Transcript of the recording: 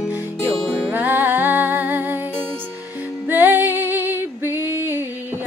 Your eyes, baby.